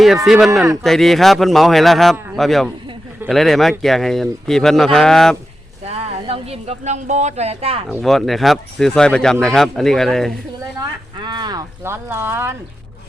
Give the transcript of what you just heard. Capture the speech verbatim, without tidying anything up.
FC เพิ่นนั่นใจดีครับเพิ่นเหมาให้แล้วครับป้าเบี้ยวก็เลยได้มาแจกให้พี่เพิ่นเนาะครับ จ้าน้องยิ้มกับน้องโบ๊ทเลยจ้า น้องโบดเนี่ยครับซื้อซอยประจำนะครับ อันนี้ก็เลย ถือเลยเนาะอ้าวร้อนร้อน